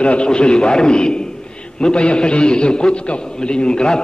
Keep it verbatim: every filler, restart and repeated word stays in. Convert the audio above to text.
Отслужили в армии, мы поехали из Иркутска в Ленинград.